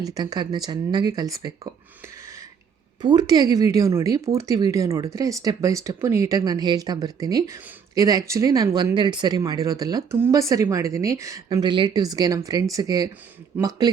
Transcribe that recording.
ಅಲ್ಲಿ ತನಕ ಅದನ್ನ ಚೆನ್ನಾಗಿ ಕಲಿಸ್ಬೇಕು. ಪೂರ್ತಿಯಾಗಿ ವಿಡಿಯೋ ನೋಡಿ. ಪೂರ್ತಿ ವಿಡಿಯೋ ನೋಡಿದ್ರೆ step by step ನೀಟಾಗಿ ನಾನು ಹೇಳ್ತಾ ಬರ್ತೀನಿ. ಇದು ಆ್ಯಕ್ಚುಲಿ ನಾನು ಒಂದೆರಡು ಸರಿ ಮಾಡಿರೋದಲ್ಲ, ತುಂಬ ಸರಿ ಮಾಡಿದ್ದೀನಿ. ನಮ್ಮ ರಿಲೇಟಿವ್ಸ್ಗೆ, ನಮ್ಮ ಫ್ರೆಂಡ್ಸ್ಗೆ, ಮಕ್ಕಳಿಗೆ.